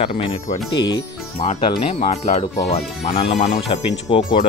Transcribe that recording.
మాటలనే మాట్లాడుకోవాలి. మనల్ని మనం శపించుకోకూడదు.